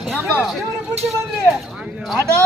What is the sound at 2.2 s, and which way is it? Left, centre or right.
Speech, right.